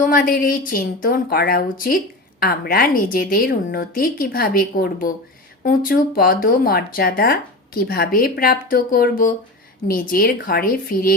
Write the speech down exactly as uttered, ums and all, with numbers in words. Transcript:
তোমাদের এই চিন্তন করা উচিত, আমরা নিজেদের উন্নতি কিভাবে করব, উঁচু পদমর্যাদা কিভাবে প্রাপ্ত করব, নিজের ঘরে ফিরে।